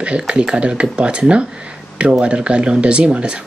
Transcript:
click አደርግባትና draw አደርጋለሁ እንደዚህ ማለት ነው።